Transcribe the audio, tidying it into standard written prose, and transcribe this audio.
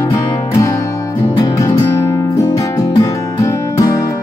(no speech)